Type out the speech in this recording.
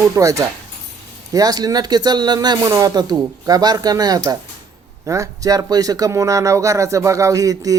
उठवायचा. हे असले नाटके चालणार नाही म्हणून आता तू काय बारका नाही आता. हां, चार पैसे कमवून आणावं, घराचं बघावं, ही ती.